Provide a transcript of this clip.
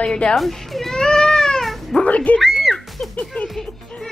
You're down? No. I'm gonna get you.